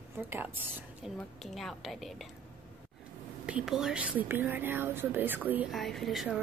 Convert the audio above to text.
workouts and working out I did. People are sleeping right now, so basically I finished my